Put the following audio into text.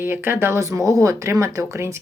Яке дало змогу отримати українській.